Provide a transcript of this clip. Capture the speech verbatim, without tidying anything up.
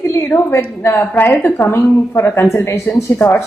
You know, when uh, prior to coming for a consultation, she thought.